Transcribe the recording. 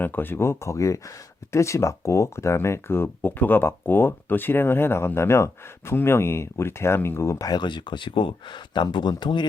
것이고 거기에 뜻이 맞고 그 다음에 그 목표가 맞고 또 실행을 해 나간다면 분명히 우리 대한민국은 밝아질 것이고 남북은 통일이.